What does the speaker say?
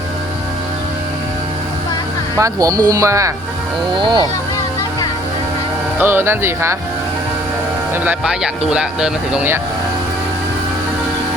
บ้านหัวมุมมาโอ้ เออ นั่นสิคะ ไม่เป็นไรป้าอยากดูแล้ว เดินมาถึงตรงเนี้ย